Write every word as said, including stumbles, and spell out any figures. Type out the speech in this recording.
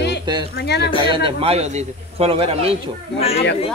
Usted mañana le caía en desmayo, dice, solo ver a Mincho. María.